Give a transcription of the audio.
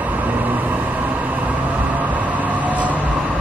(no speech)